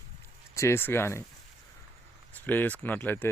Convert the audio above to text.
చేసి కానీ స్ప్రే చేసుకున్నట్లయితే.